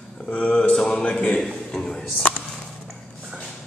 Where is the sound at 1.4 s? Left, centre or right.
Centre.